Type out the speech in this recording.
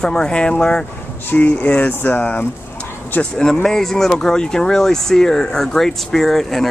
From her handler. She is just an amazing little girl. You can really see her great spirit and